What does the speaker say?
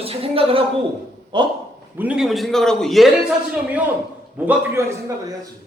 생각을 하고, 어? 묻는 게 뭔지 생각을 하고 얘를 찾으려면 뭐가 필요한지 생각을 해야지.